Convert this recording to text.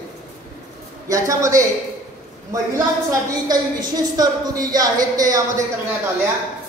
याच्यामध्ये महिलांसाठी काही विशेष तरतुदी ज्या आहेत त्या यामध्ये करण्यात आल्या.